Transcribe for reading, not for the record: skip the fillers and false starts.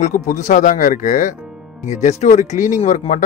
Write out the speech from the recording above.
உங்களுக்கு புதுசாக தாங்க இருக்குது. நீங்கள் ஜஸ்ட் ஒரு க்ளீனிங் ஒர்க் மட்டும்.